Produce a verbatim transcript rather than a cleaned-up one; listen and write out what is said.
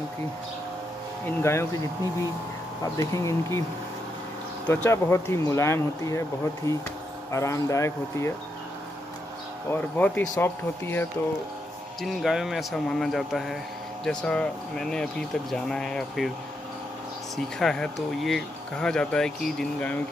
की इन गायों की जितनी भी आप देखेंगे इनकी त्वचा बहुत ही मुलायम होती है, बहुत ही आरामदायक होती है और बहुत ही सॉफ्ट होती है। तो जिन गायों में ऐसा माना जाता है, जैसा मैंने अभी तक जाना है या फिर सीखा है, तो ये कहा जाता है कि जिन गायों।